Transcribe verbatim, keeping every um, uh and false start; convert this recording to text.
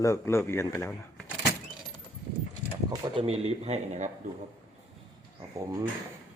เลิกเลิกเรียนไปแล้วนะ ครับเขาก็จะมีลิฟต์ให้นะครับดูครับ ครับผม